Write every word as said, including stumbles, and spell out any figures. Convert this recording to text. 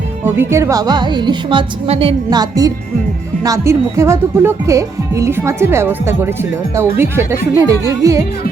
অভিকের বাবা ইলিশ মাছ মানে নাতির নাতির মুখে ভাত উপলক্ষে ইলিশ মাছের ব্যবস্থা করেছিল। তা অভিক সেটা শুনে রেগে গিয়ে।